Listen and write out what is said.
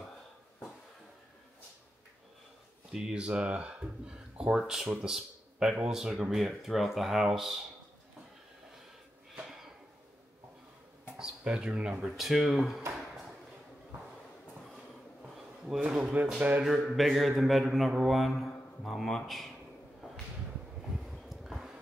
These quartz with the speckles are going to be throughout the house. It's bedroom number 2. A little bit bigger than bedroom number 1, not much.